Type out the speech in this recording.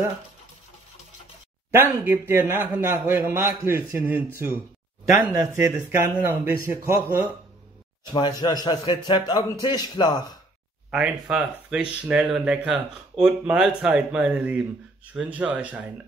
Dann gebt ihr nach und nach eure Markklößchen hinzu. Dann lasst ihr das Ganze noch ein bisschen kochen. Schmeißt ich euch das Rezept auf den Tisch flach. Einfach, frisch, schnell und lecker und Mahlzeit, meine Lieben. Ich wünsche euch einen